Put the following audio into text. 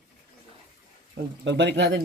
Pagbalik natin.